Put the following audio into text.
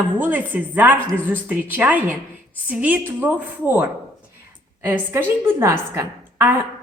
Вулиці завжди зустрічає світлофор. Скажіть, будь ласка, а